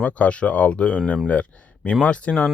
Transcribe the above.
Karşı aldığı önlemler. Mimar Sinan'ın